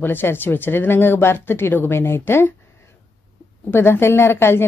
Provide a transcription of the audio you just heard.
പോലെ ചരച്ച് വെച്ചിട്ട് ഇത് ഞങ്ങൾക്ക് വറുത്തിട്ടിടുക മെയിനായിട്ട്. ഇപ്പോൾ ഇതാ തെല്ലിനേരം കഴിഞ്ഞ.